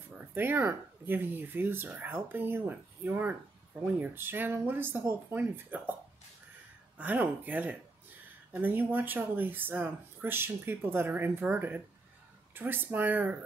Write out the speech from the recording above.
If they aren't giving you views or helping you and you aren't growing your channel, what is the whole point of it all? I don't get it. And then you watch all these Christian people that are inverted. Joyce Meyer.